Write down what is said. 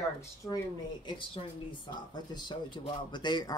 They are extremely, extremely soft. I just showed you all, but they are.